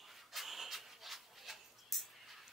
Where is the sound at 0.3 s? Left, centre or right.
Centre.